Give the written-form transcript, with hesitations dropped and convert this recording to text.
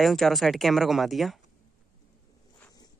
हूँ, चारों side camera घुमा दिया।